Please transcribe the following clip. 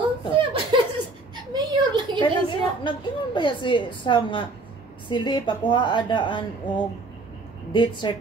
Mayor lagi Kaya na siya. Nag-ingon ba ya si Sam nga sili pakuha adaan og death.